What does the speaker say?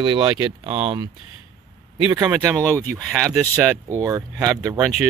Really like it. Leave a comment down below if you have this set or have the wrenches.